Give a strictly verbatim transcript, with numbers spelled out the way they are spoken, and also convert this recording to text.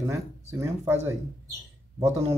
né? Você mesmo faz aí. Bota num